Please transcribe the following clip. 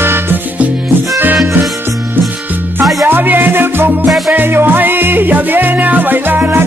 Allá viene el con Pepe, yo ahí ya viene a bailar la